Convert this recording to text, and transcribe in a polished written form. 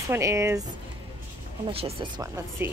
This one is, how much is this one? Let's see.